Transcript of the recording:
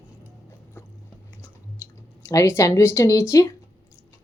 আর এই স্যান্ডউইচটা নিয়েছি।